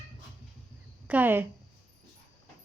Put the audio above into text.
काय?